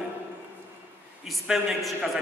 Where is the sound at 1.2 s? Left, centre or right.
Centre.